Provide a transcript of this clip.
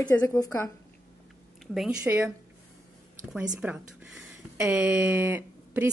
Certeza que vou ficar bem cheia com esse prato.